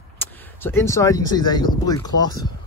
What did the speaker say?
So inside you can see there you've got the blue cloth.